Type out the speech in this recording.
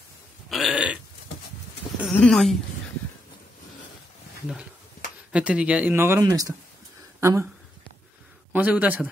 ल त्यतिकै नगरौँ न यस्तो। आमा अझै उता छ त।